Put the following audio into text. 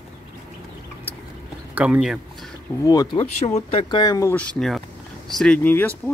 Ко мне. Вот, в общем, вот такая малышня. Средний вес.